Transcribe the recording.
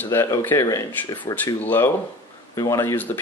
To that OK range. If we're too low, we want to use the